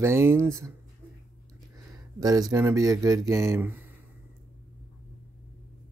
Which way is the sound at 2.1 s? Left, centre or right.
Centre.